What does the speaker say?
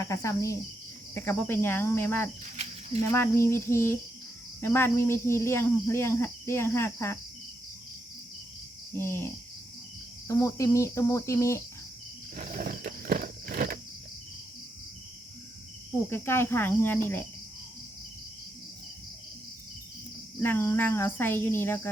กะส่ำนี้ แต่ก็บ่เป็นหยัง แม่วาดมีวิธี แม่วาดมีวิธีเลี้ยงฮากผัก นี่ ตุมุติมิ ตุมุติมิ ปลูกใกล้ๆ ข้างเฮือนนี่แหละ นั่งเอาใส่อยู่นี่แล้วก็